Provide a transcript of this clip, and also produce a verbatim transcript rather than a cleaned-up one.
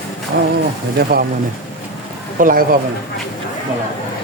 โอ้เห็นได้ความมันเนี่ย คนหลายความมัน บ่หลาย